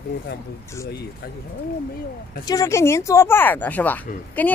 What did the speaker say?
东他不乐意，他就说我没有啊。就是跟您作伴的是吧？嗯。跟您。